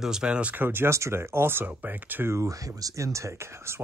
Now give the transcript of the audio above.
Those Vanos codes yesterday. Also, bank 2, it was intake.